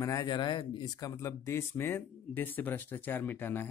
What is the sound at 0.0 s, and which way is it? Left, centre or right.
Speech, left.